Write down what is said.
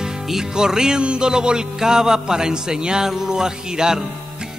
Y corriendo lo volcaba para enseñarlo a girar.